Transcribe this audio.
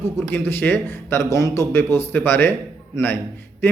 কুকুর কিন্তু সে তার গন্তব্যে পৌঁছতে পারে নাই।